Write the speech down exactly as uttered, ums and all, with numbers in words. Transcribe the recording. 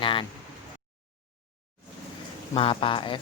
นาน มาปาเอฟ